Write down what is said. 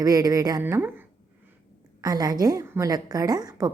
వేడి వేడి అన్నం, అలాగే ములక్కాడ పప్పు.